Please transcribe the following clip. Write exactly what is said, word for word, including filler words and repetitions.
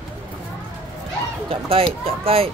Chạm tay, chạm tay.